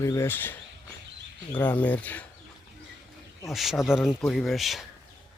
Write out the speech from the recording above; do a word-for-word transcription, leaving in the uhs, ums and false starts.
পরিবেশ, গ্রামের অসাধারণ পরিবেশ।